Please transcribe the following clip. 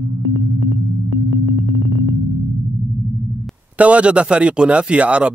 تواجد فريقنا في عرب.